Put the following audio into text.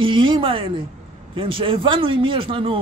האיים האלה, כן, שהבנו עם מי יש לנו.